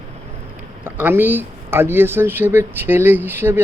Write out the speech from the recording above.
আমি আলী আহসান সাহেবের ছেলে হিসেবে।